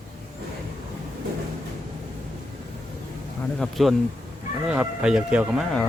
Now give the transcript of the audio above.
มาเด้อครับชวนมาเด้อครับใครอยากเที่ยวก็มา